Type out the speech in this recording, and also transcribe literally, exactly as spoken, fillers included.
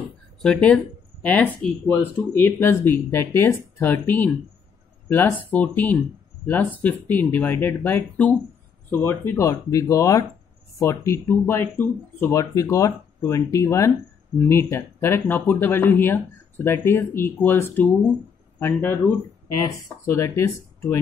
So it is S equals to A plus B, that is thirteen plus fourteen plus fifteen divided by two. So what we got? We got forty-two by two. So what we got? twenty-one meter, correct? Now put the value here. So that is equals to under root S. So that is twenty.